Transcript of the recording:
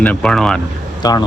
અને ભણવાનું ત્રણ.